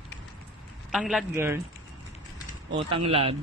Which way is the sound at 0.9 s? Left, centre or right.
Centre.